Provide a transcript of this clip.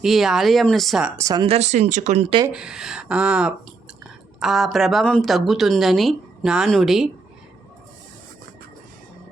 ఈ ఆలయంను సందర్శించుకుంటే ఆ ప్రభావం తగ్గుతుందని నానుడి.